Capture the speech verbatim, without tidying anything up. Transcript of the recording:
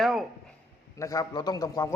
วนะครับ เราต้องทำความ